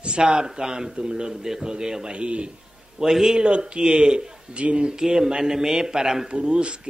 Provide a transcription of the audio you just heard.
सब काम तुम लोग देखोगे वही वही लोग किए जिनके मन में परम पुरुष।